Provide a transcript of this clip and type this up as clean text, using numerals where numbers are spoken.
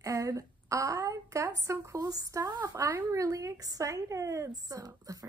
And I've got some cool stuff. I'm really excited. So the first